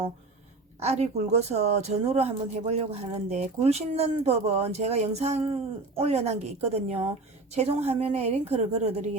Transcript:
알이 굵어서 전후로 한번 해보려고 하는데, 굴 씻는 법은 제가 영상 올려놓은 게 있거든요. 최종 화면에 링크를 걸어 드리겠습니다.